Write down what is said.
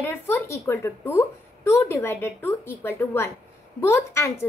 4 equal to 2, 2 divided 2 equal to 1. Both answers.